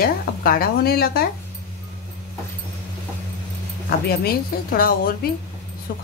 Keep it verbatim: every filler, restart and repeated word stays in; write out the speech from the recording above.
अब गाढ़ा होने लगा है। अभी हमें इसे थोड़ा और भी सूखा।